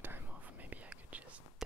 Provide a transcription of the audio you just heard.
Time off, maybe I could just.